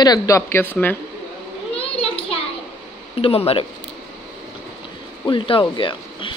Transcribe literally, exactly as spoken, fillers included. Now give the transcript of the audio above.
रख दो आपके उसमें। दो मम्मा रख, उल्टा हो गया।